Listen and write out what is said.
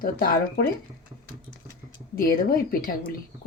তো তার উপরে দিয়ে দেবো এই পিঠাগুলি।